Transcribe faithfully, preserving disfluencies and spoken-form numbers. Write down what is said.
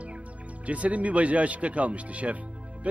Cesedin bir bacağı açıkta kalmıştı şef.